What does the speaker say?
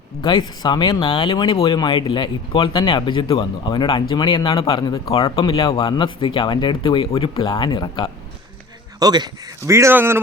Guys, സമയം 4 മണി പോലും ആയിട്ടില്ല. ഇപ്പോൾ തന്നെ അഭിജിത്ത് വന്നു. അവനോട് 5 മണി എന്നാണ് പറഞ്ഞത്. കുഴപ്പമില്ല, വന്ന സ്ഥിതിക്ക് അവന്റെ അടുത്ത് പോയി ഒരു പ്ലാൻ ഇറക്കാം. ഓക്കെ, വീഡിയോ തുടങ്ങുന്നതിന്.